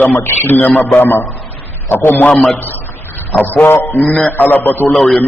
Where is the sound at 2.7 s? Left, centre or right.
Left.